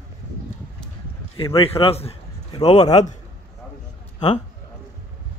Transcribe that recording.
Ima ih razne. Jel ovo radi? A?